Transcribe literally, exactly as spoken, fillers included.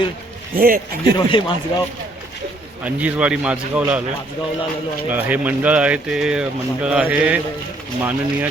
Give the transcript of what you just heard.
हे अंजीरवाडी माझगाव. अंजीरवाडी माझगावला आलो. माझगावला आलेलो आहे. हे मंडळ आहे, ते मंडळ आहे माननीय.